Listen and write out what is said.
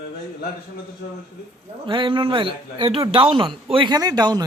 হ্যাঁ ইমরান ভাই, একটু ডাউন হন, ওইখানেই ডাউন।